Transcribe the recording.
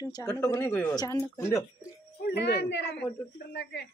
कट्टो नहीं कोई और। चालू कर।